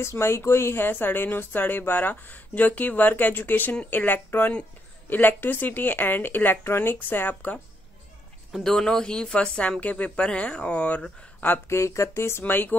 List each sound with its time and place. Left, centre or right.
0.0 s a woman's voice: left
8.5 s speech: centre; by 11.0 s left
11.7 s speech: left